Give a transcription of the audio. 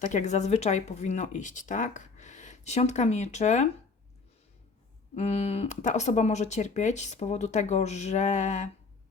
Tak jak zazwyczaj powinno iść, tak? Dziesiątka mieczy. Ta osoba może cierpieć z powodu tego, że